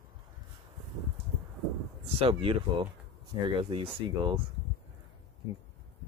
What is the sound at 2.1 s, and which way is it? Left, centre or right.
Speech, right.